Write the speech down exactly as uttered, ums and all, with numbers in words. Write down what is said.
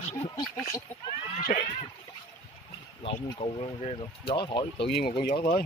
Lộn cù luôn kia rồi. Gió thổi tự nhiên một con gió tới.